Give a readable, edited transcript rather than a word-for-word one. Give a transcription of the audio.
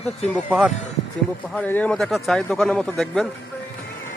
চিম্বুক পাহাড়, চিম্বুক পাহাড় এরিয়ার মধ্যে একটা চায়ের দোকানের মতো দেখবেন।